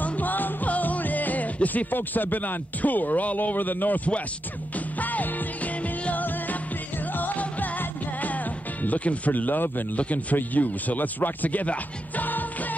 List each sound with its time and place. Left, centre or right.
0.0 s music: left
6.2 s music: left
8.8 s speech: left
9.9 s speech: left
12.3 s music: left